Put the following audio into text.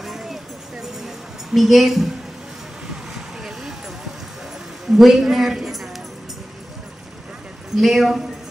Miguel, Wilmer, Leo.